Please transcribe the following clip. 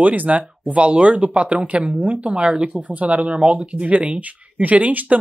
né? O valor do patrão que é muito maior do que o funcionário normal, do que do gerente. E o gerente também.